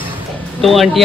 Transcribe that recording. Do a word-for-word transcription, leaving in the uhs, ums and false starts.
तो आंटी।